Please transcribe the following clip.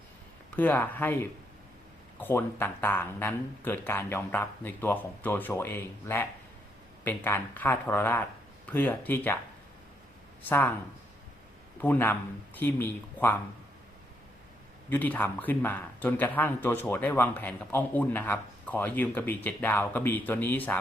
เพื่อให้ คนต่างๆนั้นเกิดการยอมรับในตัวของโจโฉเอง และ เป็นการฆ่าทรราชเพื่อที่จะ สร้าง ผู้นำที่มีความ ยุติธรรมขึ้นมา จนกระทั่งโจโฉได้วางแผนกับอ้องอุ่นนะครับ ขอยืมกระบี่7ดาว กระบี่ตัวนี้สา